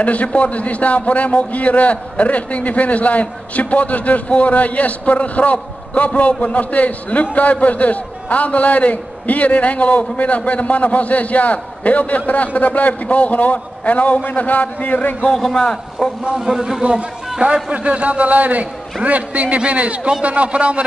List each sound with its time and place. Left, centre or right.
0.0 s a man's voice: left
15.3 s a man's voice: centre
16.3 s a man's voice: centre
16.8 s a man's voice: right